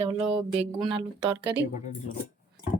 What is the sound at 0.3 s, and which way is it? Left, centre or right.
Speech, centre.